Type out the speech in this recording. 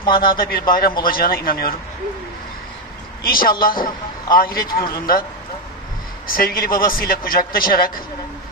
Manada bir bayram olacağına inanıyorum. İnşallah ahiret yurdunda sevgili babasıyla kucaklaşarak.